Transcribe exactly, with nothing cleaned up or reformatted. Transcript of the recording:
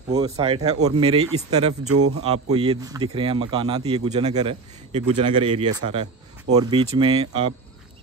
वो साइट है। और मेरे इस तरफ जो आपको ये दिख रहे हैं मकानात, ये गुजरनगर है, ये गुजरनगर एरिया सारा है। और बीच में आप।